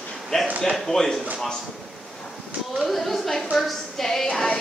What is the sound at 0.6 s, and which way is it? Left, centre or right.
Speech, centre.